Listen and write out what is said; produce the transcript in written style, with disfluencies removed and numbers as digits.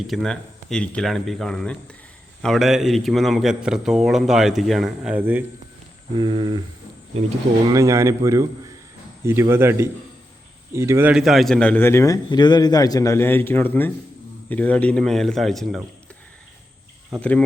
ഇരിക്കുന്ന ഇരിക്കലാണ് ഇപ്പോൾ ഈ കാണുന്നത്. അവിടെ ഇരിക്കുമ്പോൾ നമുക്ക് എത്രത്തോളം താഴ്ത്തിക്കാണ്. അതായത് എനിക്ക് തോന്നുന്നത് ഞാനിപ്പോൾ ഒരു 20 അടി താഴ്ച ഉണ്ടാവില്ലേ സലീമേ? 20 അടി താഴ്ച ഉണ്ടാവില്ലേ ഞാൻ ഇരിക്കുന്നിടത്തുനിന്ന്? 20 അടീന്റെ മേലെ താഴ്ച ഉണ്ടാവും. അത്രയും.